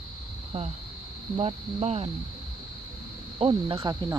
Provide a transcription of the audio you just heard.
ค่ะ วัดบ้าน อ้นนะคะพี่น้อง